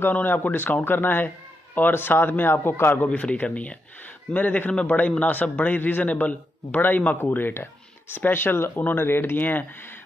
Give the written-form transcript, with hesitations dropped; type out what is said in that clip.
का उन्होंने आपको डिस्काउंट करना है और साथ में आपको कार्गो भी फ्री करनी है। मेरे देखने में बड़ा ही मुनासिब, बड़ा ही रीज़नेबल, बड़ा ही माकूल रेट है। स्पेशल उन्होंने रेट दिए हैं।